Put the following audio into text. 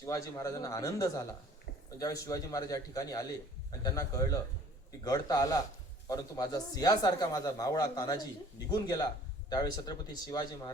शिवाजी महाराजांना आनंद झाला. पण ज्यावेळेस शिवाजी महाराज या ठिकाणी आले आणि त्यांना कळलं की गड तर आला, परंतु माझा सिंहासारखा माझा मावळा तानाजी निघून गेला, त्यावेळी छत्रपती शिवाजी महाराज.